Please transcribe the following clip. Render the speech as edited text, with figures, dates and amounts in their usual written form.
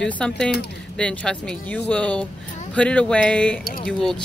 Do something, then trust me, you will put it away, you will.